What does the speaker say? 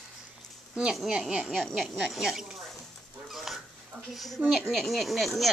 Nyuk, nyuk, nyuk, nyuk, nyuk, nyuk, nyuk. Nyuk, nyuk, nyuk, nyuk, nyuk.